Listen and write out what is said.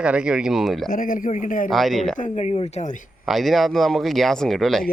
കലക്കി ഒഴിക്കുന്നൊന്നുമില്ല. വേറെ കലക്കി ഒഴിക്കേണ്ട കാര്യമില്ല. കഴുകി ഒഴിച്ചാൽ മതി. ഇതിനകത്ത് നമുക്ക് ഗ്യാസും കിട്ടും അല്ലേ?